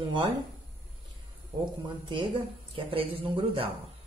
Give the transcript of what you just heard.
óleo ou com manteiga, que é pra eles não grudar, ó.